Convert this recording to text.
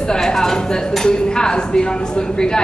That I have that the gluten has being on this gluten-free diet.